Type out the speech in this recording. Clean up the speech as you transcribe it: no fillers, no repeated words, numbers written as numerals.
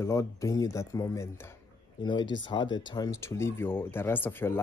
The Lord bring you that moment. You know, it is hard at times to live the rest of your life.